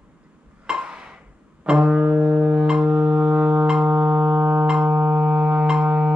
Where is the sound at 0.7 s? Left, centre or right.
Right.